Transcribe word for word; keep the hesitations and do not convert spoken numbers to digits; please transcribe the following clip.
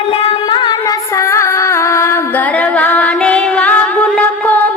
मानसा, गर्वाने वागू नको.